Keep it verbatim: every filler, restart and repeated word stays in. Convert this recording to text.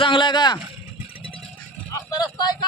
चांगला आहे का? रस्ता आहे का?